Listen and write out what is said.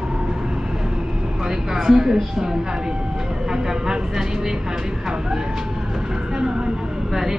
Ziegelstein. Haka mexzenê wê havê kawdiye. Belê.